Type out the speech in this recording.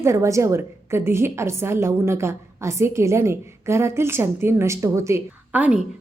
दरवाजावर कधीही आरसा लावू नका. असे केल्याने घरातील शांती नष्ट होते आणि